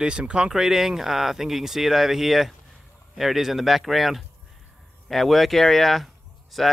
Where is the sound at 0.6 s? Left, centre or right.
Centre.